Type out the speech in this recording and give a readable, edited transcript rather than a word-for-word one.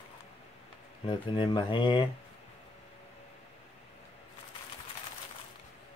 Nothing in my hand.